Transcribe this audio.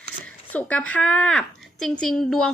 สุขภาพจริงๆ ดวง